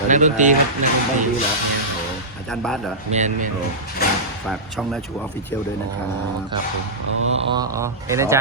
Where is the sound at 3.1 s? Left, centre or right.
Centre.